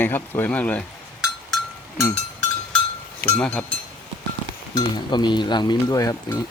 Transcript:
ครับ สวยมากเลย สวยมากครับ นี่ฮะก็มีรางมิ้มด้วยครับตรงนี้